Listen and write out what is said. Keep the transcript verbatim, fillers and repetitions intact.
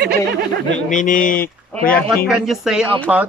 Mi- Mini Kuya King. What can you say about